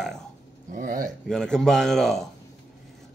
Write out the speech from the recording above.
All right. You're going to combine it all.